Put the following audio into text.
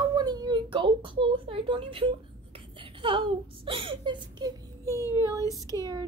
I want to even go closer. I don't even want to look at that house. It's giving me really scared.